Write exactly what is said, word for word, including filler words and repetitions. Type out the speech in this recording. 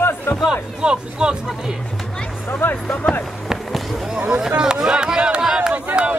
Вставай! Углов, углов смотри. Вставай, вставай! Да, да, да, пацана.